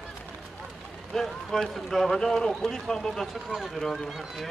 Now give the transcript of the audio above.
네, 수고하셨습니다. 마지막으로 모니터 한 번 더 체크하고 내려가도록 할게요.